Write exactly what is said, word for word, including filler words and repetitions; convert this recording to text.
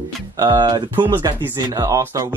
Uh, the Pumas got these in uh, All-Star Week.